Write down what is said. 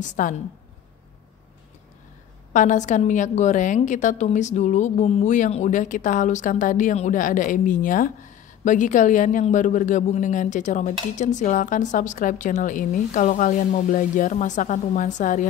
Instan. Panaskan minyak goreng, kita tumis dulu bumbu yang udah kita haluskan tadi yang udah ada ebinya. Bagi kalian yang baru bergabung dengan Cece Romet Kitchen, silakan subscribe channel ini. Kalau kalian mau belajar masakan rumahan sehari-hari.